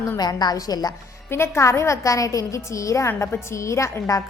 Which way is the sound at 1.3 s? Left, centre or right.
Left.